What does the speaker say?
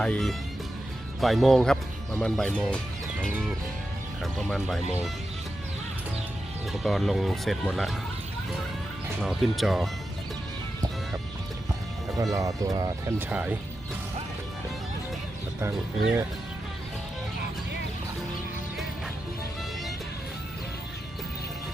บ่ายโมงครับ ประมาณบ่ายโมงน้อง ถามประมาณบ่ายโมง อุปกรณ์ลงเสร็จหมดละ รอขึ้นจอ ครับ แล้วก็รอตัวแท่นฉาย มาตั้งนี้